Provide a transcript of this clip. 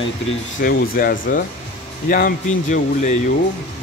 Se uzează, ea împinge uleiul.